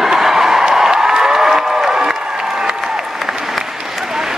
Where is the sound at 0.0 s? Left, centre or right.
Centre.